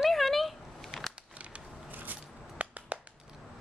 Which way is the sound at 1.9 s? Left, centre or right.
Right.